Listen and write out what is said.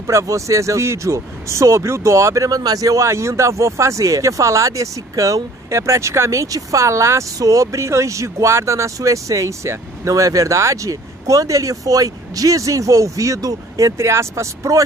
Para vocês o vídeo sobre o Dobermann, mas eu ainda vou fazer. Porque falar desse cão é praticamente falar sobre cães de guarda na sua essência, não é verdade? Quando ele foi desenvolvido, entre aspas,